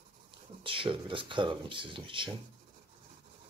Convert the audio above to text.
Şöyle biraz karalayayım sizin için.